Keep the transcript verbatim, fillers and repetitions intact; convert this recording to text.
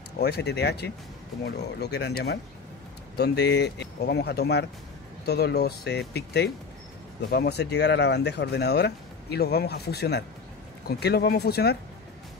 O F T T H, como lo, lo quieran llamar, donde eh, o vamos a tomar todos los eh, pigtail, los vamos a hacer llegar a la bandeja ordenadora y los vamos a fusionar. ¿Con qué los vamos a fusionar?